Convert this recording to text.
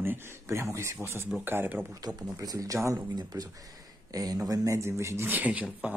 Speriamo che si possa sbloccare, però purtroppo non ho preso il giallo, quindi ho preso 9,5 invece di 10 al.